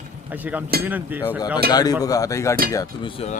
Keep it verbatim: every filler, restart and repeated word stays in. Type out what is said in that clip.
अशी एक आमची विनंती आहे. हो का? आता गाडी बघा, आता ही गाडी घ्या तुम्ही.